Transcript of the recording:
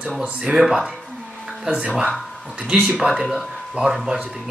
རྩེ་མོ་ཟད་པའི་བར་དེ། ད་ཟད་པ། འོ་དེ་འདྲའི་ཞིག་བར་དེ་ལ་ལམ་རིམ་པ་བཞིན་དུ།